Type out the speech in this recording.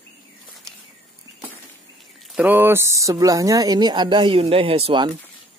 Terus sebelahnya ini ada Hyundai H1.